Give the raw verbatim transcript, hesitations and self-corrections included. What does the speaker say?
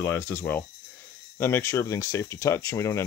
As well. Then make sure everything's safe to touch and we don't end